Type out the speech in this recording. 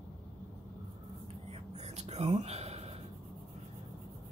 Yep, it's gone.